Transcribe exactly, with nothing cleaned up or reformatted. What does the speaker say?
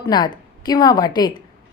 स्वप्नात किंवा वाटेत.